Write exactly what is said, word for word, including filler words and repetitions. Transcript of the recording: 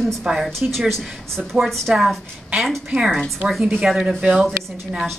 By our teachers, support staff, and parents working together to build this international.